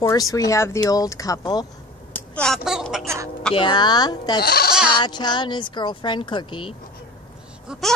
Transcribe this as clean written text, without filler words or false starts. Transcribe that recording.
Course, we have the old couple. Yeah, that's Cha-Cha and his girlfriend Cookie.